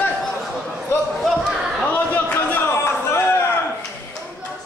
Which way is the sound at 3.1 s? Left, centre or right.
Left.